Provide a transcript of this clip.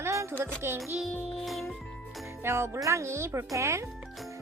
두더지 게임기, 그리고 몰랑이 볼펜.